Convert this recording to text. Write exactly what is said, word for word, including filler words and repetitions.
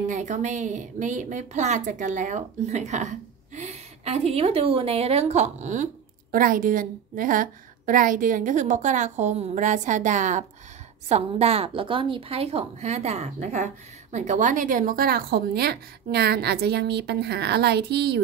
ไงก็ไม่ไม่ไม่พลาดจากกันแล้วนะคะ อ่ะทีนี้มาดูในเรื่องของ รายเดือนนะคะ รายเดือนก็คือมกราคม ราชาดาบ สองดาบ แล้วก็มีไพ่ของห้าดาบนะคะ เหมือนกับว่าในเดือนมกราคมเนี้ยงานอาจจะยังมีปัญหาอะไรที่อยู่